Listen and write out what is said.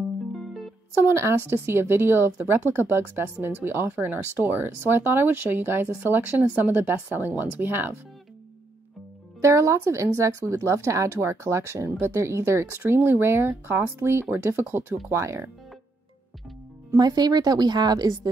Someone asked to see a video of the replica bug specimens we offer in our store, so I thought I would show you guys a selection of some of the best-selling ones we have. There are lots of insects we would love to add to our collection, but they're either extremely rare, costly, or difficult to acquire. My favorite that we have is the